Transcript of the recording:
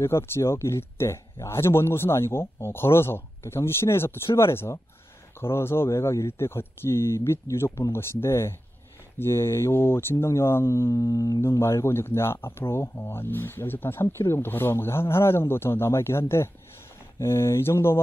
외곽 지역 일대 아주 먼 곳은 아니고 걸어서 경주 시내에서부터 출발해서 걸어서 외곽 일대 걷기 및 유적 보는 것인데, 이제 요 진덕여왕릉 말고 이제 그냥 앞으로 한 여기서부터 한 3km 정도 걸어간 곳에 하나 정도 더 남아있긴 한데, 이 정도만.